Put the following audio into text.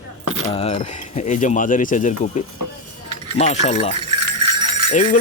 আর এই যে মাঝারি সাইজের কপি, মাশাল্লাহ, এগুলো।